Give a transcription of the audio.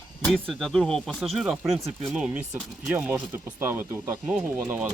Місце для другого пасажира, в принципі, ну, місце тут є, можете поставити отак ногу, вона у вас.